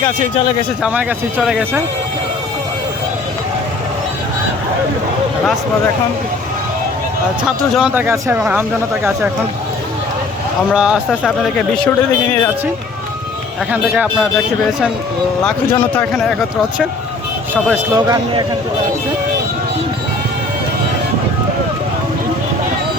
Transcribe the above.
কাছে চলে গেছে, জামাইয়ের কাছে চলে গেছে। রাজপথ এখন ছাত্র জনতার কাছে এবং আম জনতার কাছে। এখন আমরা আস্তে আস্তে আপনাদেরকে বিশ্বটের দিকে নিয়ে যাচ্ছি। এখান থেকে আপনারা দেখতে পেয়েছেন লাখো জনতা এখানে একত্র হচ্ছে, সবাই স্লোগান নিয়ে এখানে চলে আসছে।